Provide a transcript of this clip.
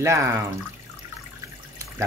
La.